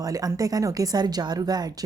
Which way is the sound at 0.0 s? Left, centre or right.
Right.